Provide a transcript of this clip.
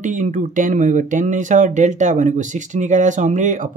Into 10 भनेको 10 नै छ, डेल्टा भनेको 60 निकालेको छौँ हामीले।